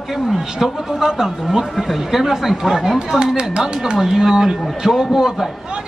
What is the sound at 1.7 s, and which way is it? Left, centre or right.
Speech, centre.